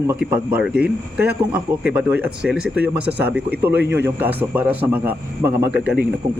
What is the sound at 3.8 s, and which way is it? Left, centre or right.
Speech, right.